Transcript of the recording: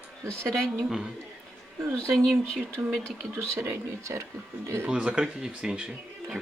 За середню. Мгм. Ну, за німців, то ми таки до середньої церкви ходили. Були закриті ті всі інші? Чи